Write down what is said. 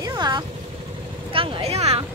Đúng không? Con nghĩ đúng không?